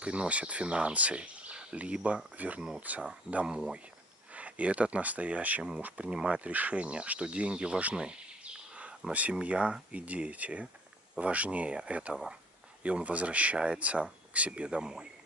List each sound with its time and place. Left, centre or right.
0.0 s speech: right
3.4 s speech: centre
6.0 s speech: centre
6.4 s speech: right; by 15.0 s centre